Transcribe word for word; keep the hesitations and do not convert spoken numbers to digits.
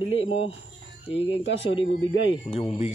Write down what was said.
Dili mo, in kaso di mo bigay. Hindi mo bigay.